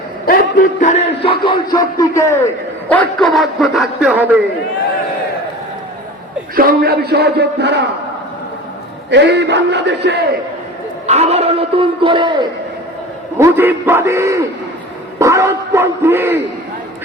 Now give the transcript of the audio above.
অভ্যুত্থানের সকল শক্তিকে ঐক্যবদ্ধ থাকতে হবে। সংগ্রামী সহযোদ্ধারা, এই বাংলাদেশে আবারও নতুন করে মুজিববাদী, ভারতপন্থী।